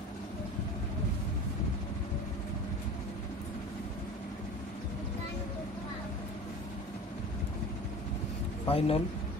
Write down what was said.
Final.